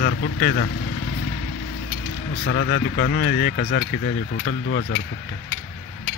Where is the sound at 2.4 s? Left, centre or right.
Left.